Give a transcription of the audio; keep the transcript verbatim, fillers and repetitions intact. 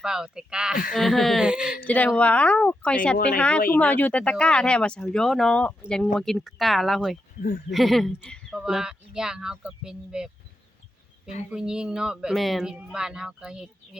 เฝ้าแต่กล้า เออจะได้ว่าอ้าวข้อยแชตไปหาคือมาอยู่แต่ตะกร้าแท้ว่าซะโยเนาะยันงัวกินกล้าเราเฮ้ย เพราะว่าอีกอย่างเราก็เป็นแบบ เป็นผู้หญิงเนาะแบบ แม่น ชีวิตบ้านเราก็เฮ็ดเวียก